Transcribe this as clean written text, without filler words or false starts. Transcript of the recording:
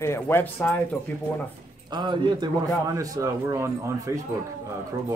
Website or people want to? Yeah, if they want to find us, we're on Facebook, Crowbar.